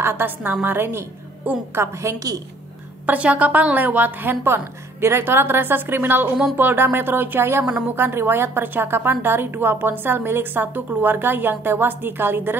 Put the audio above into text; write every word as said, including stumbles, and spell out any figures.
Atas nama Reni, ungkap Hengki. Percakapan lewat handphone. Direktorat Reserse Kriminal Umum Polda Metro Jaya menemukan riwayat percakapan dari dua ponsel milik satu keluarga yang tewas di Kalideres.